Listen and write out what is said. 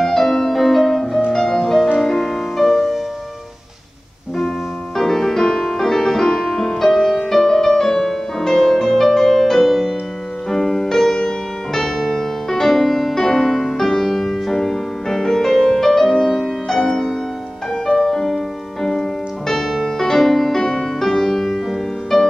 (no speech)